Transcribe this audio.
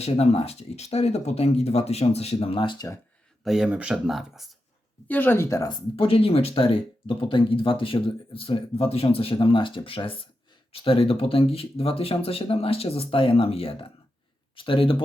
2017 i 4 do potęgi 2017 dajemy przed nawias. Jeżeli teraz podzielimy 4 do potęgi 2017 przez 4 do potęgi 2017, zostaje nam 1. 4 do